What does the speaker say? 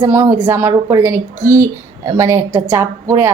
মনে হইতেছে আমার উপরে জানি কি মানে একটা চাপ পড়ে।